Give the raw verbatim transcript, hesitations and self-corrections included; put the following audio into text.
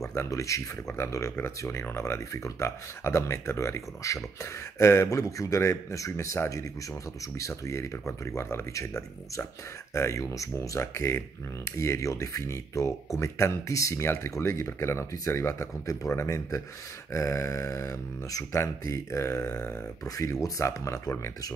Guardando le cifre, guardando le operazioni, non avrà difficoltà ad ammetterlo e a riconoscerlo. Eh, volevo chiudere sui messaggi di cui sono stato subissato ieri per quanto riguarda la vicenda di Musa, eh, Yunus Musah, che mh, ieri ho definito, come tantissimi altri colleghi, perché la notizia è arrivata contemporaneamente eh, su tanti eh, profili WhatsApp, ma naturalmente sono